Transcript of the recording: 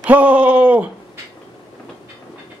Ho!